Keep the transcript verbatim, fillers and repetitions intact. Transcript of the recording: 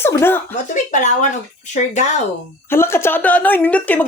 Sa man na? Mo tumig Palawan og Siargao. Hala ka tsada ano, nindot kay mag.